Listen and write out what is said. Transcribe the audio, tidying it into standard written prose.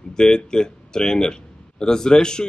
Dete, trener. Razrešuju.